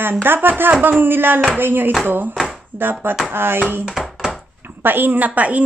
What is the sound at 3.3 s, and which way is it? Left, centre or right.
A woman's voice, right.